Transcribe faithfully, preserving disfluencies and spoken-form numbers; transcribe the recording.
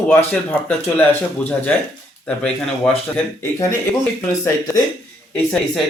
ওয়াশের ভাবটা চলে আসে, বোঝা যায়। তারপর এখানে ওয়াশটা এখানে এবং এই সাইডটাতে, এই সাইড।